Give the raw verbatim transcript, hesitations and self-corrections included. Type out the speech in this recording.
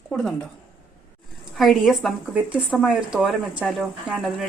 കൂടുന്നുണ്ടോ? Hi dears, നമുക്ക് വ്യത്യസ്തമായ ഒരു തോരൻ വെച്ചാലോ? ഞാൻ അതിന്.